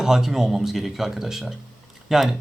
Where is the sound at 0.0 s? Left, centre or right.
Centre.